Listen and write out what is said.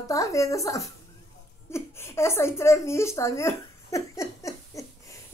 Tá vendo essa entrevista, viu?